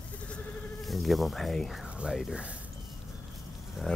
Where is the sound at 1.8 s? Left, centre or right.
Right.